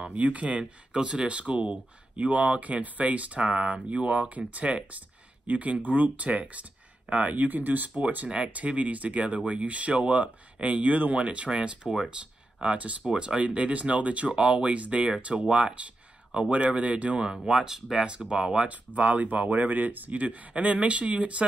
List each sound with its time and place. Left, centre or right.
0.0 s speech: right
12.6 s speech: right
13.0 s speech: centre
17.5 s speech: centre
18.3 s speech: right
18.7 s speech: right